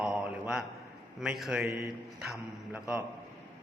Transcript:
หรือว่าไม่เคยทำแล้วก็